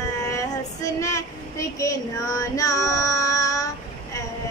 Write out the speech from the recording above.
हसनैन के नाना।